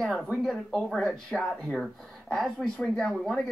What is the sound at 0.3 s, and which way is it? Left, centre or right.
Speech, centre.